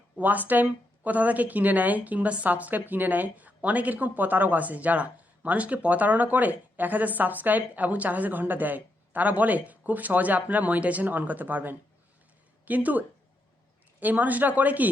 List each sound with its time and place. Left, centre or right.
0.2 s a woman's voice: right